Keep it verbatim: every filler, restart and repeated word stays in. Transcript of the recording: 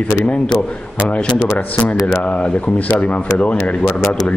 Riferimento a una recente operazione della, del commissario di Manfredonia che ha riguardato degli